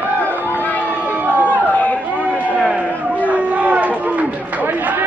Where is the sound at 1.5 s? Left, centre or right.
Left.